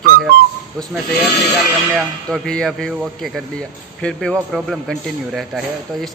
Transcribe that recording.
है, उसमें से एयर निकाली हमने तो भी अभी ओके कर दिया, फिर भी वो प्रॉब्लम कंटिन्यू रहता है। तो इस।